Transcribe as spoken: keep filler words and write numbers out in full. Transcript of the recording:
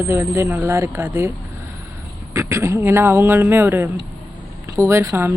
வந்து நல்லா இருக்காது. ஏன்னா அவங்களுமே ஒரு புவர் ஃபேமிலி.